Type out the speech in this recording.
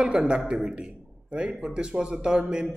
Conductivity, right? But this was the third main